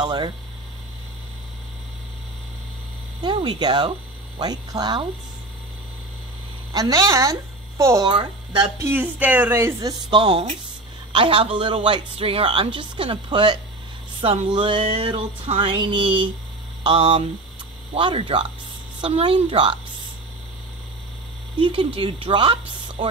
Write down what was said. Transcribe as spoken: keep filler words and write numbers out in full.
Color. There we go. White clouds. And then for the pièce de résistance, I have a little white stringer. I'm just gonna put some little tiny um, water drops, some raindrops. You can do drops or